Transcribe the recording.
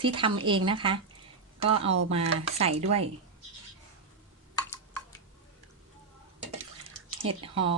ที่ทำเองนะคะ ก็เอามาใส่ด้วย เห็ดหอ